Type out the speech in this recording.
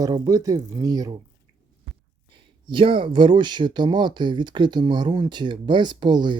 Робити в міру. Я вирощую томати в відкритому ґрунті без поливу.